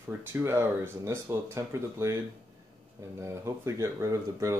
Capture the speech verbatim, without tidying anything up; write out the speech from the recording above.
For two hours, and this will temper the blade and uh, hopefully get rid of the brittle.